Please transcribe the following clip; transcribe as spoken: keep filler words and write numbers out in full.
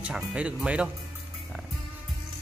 Chẳng thấy được mấy đâu. Đấy.